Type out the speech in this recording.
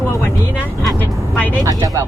กว่านี้นะ อาจจะไปได้ดี อาจจะแบบ